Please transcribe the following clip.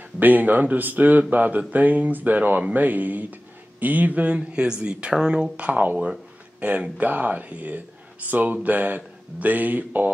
Being understood by the things that are made, even his eternal power and Godhead, so that they